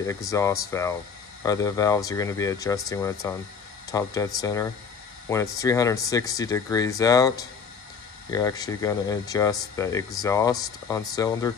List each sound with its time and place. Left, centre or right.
0.0 s speech: centre